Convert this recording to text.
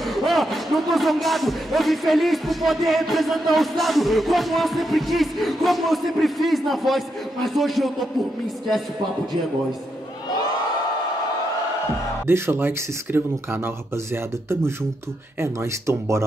Oh, não tô zangado, eu vim feliz por poder representar o estado, como eu sempre quis, como eu sempre fiz na voz. Mas hoje eu tô por mim, esquece o papo de é nóis. Deixa o like, se inscreva no canal, rapaziada. Tamo junto, é nóis, então bora.